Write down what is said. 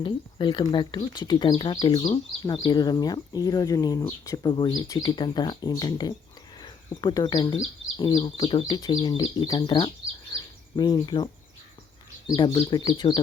Welcome back to Chitti Tantra Telugu. నా పేరు రమ్య. ఈరోజు నేను చెప్పబోయే చిట్టి తంత్ర ఏంటంటే ఉప్పుతోటండి. ఇది ఉప్పుతోటి చేయండి ఈ తంత్ర. మీ ఇంట్లో డబ్బులు పెట్టే చోట.